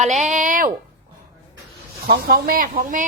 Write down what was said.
แล้ว ของแม่ ของแม่